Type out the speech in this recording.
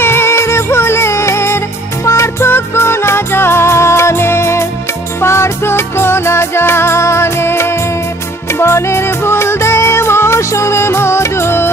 ফুলের পার্থক্য না জানে, পার্থক্য না জানে। বনের ফুল দে মৌসুমে মধু।